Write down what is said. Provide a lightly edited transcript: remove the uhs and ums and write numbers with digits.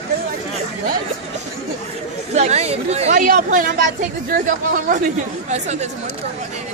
What? Like, why y'all playing? I'm about to take the jersey off while I'm running. I saw this one girl running.